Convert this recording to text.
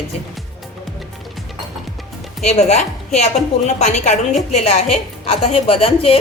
हे बघा, हे आपण पूर्ण पाणी काढून घेतलेलं आहे. आता हे बदामचे.